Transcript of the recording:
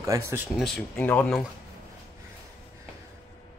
Geistig nicht in Ordnung.